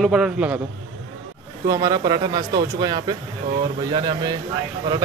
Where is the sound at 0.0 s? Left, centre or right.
Centre.